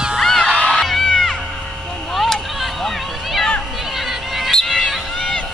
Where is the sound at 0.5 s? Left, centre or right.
Left.